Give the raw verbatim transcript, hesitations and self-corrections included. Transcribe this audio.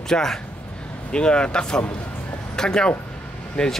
Ra những tác phẩm khác nhau nên.